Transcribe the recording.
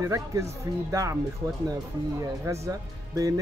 نركز في دعم اخواتنا في غزة بان.